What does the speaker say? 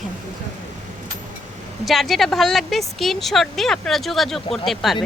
যার যেটা ভালো লাগবে স্ক্রিনশট দিয়ে আপনারা যোগাযোগ করতে পারবেন।